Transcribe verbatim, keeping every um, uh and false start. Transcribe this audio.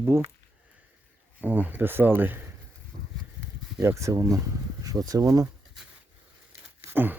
Був. О, писали, як це воно, що це воно. О.